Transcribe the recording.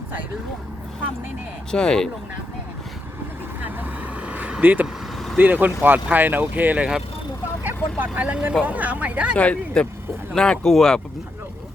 ใส่ร่วงคว่ำแน่ๆ ใช่ คว่ำลงน้ำแน่ไม่ติดคันแล้ว ดีแต่คนปลอดภัยนะโอเคเลยครับ หนูก็เอาแค่คนปลอดภัยแล้วเงินทองหาใหม่ได้ ใช่แต่น่ากลัว ฮัลโหล